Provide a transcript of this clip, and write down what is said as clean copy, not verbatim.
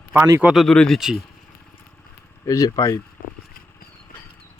পানি কত দূরে দিচ্ছি, এই যে পাইপ।